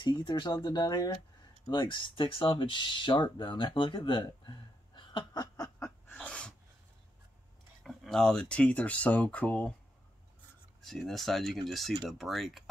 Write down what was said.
Teeth or something down here? It like sticks off. It's sharp down there. Look at that. Oh, the teeth are so cool. See, this side you can just see the break.